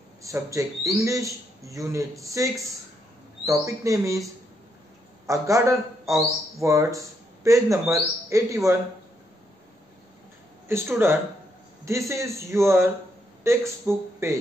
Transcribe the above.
Subject English, Unit 6. Topic name is A Garden of Words, page number 81. Student, this is your textbook page.